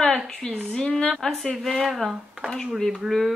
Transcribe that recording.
La cuisine. Ah, c'est vert. Ah, je voulais bleu.